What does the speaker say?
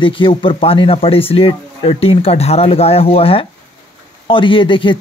देखिए ऊपर पानी ना पड़े इसलिए टीन का ढारा लगाया हुआ है। और ये देखिए।